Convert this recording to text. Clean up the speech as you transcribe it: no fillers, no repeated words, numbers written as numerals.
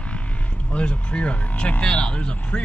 Oh, there's a pre-runner. Check that out. There's a pre.